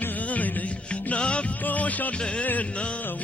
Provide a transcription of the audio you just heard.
ነይ ነይ ናፍቆሻልና።